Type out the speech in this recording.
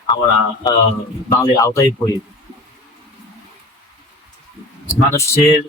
আমরা বাঙালির আওতায় পড়ি। মানুষের।